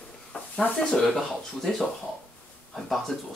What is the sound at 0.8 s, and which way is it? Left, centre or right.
Speech, centre.